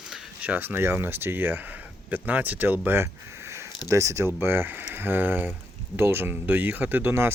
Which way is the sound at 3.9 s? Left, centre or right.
Right.